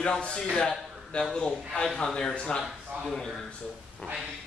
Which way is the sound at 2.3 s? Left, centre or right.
Centre.